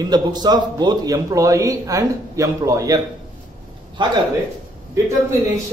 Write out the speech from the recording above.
In the books of both employee and employer. ಹಾಗಾದ್ರೆ determination.